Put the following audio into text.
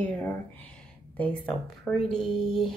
They so pretty.